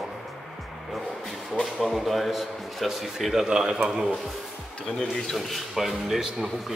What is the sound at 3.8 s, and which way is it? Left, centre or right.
Speech, right.